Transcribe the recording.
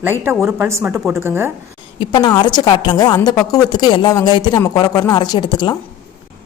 லைட்டாக ஒரு பல்ஸ் மட்டும் போட்டுக்கோங்க. இப்போ நான் அரைச்சி காட்டுறேங்க. அந்த பக்குவத்துக்கு எல்லா வெங்காயத்தையும் நம்ம குறை குறைன்னு அரைச்சி எடுத்துக்கலாம்.